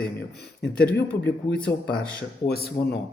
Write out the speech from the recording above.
Інтерв'ю публікується вперше. Ось воно.